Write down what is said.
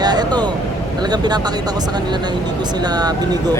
Kaya ito, talagang pinapakita ko sa kanila na hindi ko sila binigo.